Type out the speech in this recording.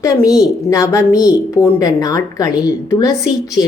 அஷ்டமி, நவமி போன்ற நாட்களில் துளசி.